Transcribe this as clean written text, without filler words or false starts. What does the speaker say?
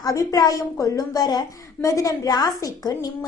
அபிப்பிராயம் கொள்ளும் வர மிதுனம் ராசிக்கு நிம்மதி.